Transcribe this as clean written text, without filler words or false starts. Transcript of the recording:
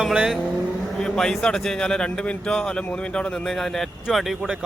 നമ്മൾ ഈ പൈസ അടച്ചു കഴിഞ്ഞാൽ 2 മിനിറ്റോ അല്ല 3 മിനിറ്റോ അവിടെ നിന്ന് കഴിഞ്ഞാൽ അതിന്റെ ഏറ്റവും അടിയിൽ കൂടെ.